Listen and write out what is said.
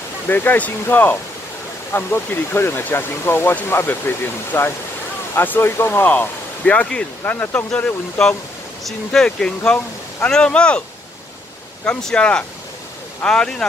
袂介辛苦，啊，毋过去哩可能会诚辛苦，我这马犹未爬著，毋知。啊，所以讲吼，袂要紧，咱来当做咧运动，身体健康，按呢好无？感谢啦。啊，你若。